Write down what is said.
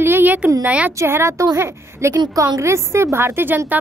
लिए ये एक नया चेहरा तो है, लेकिन कांग्रेस से भारतीय जनता।